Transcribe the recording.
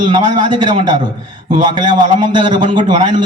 మా దగ్గరే ఉంటారు. ఒకళ్ళేమో వాళ్ళ అమ్మమ్మ దగ్గర పనుకుంటే, వాళ్ళ నాయనమ్మ.